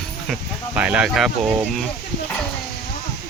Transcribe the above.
ไปแล้วครับผม ขึ้นรถไปแล้ว